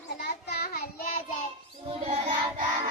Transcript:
હલાવતા હાલ્યા જાય. સૂંઢ હલાવતા.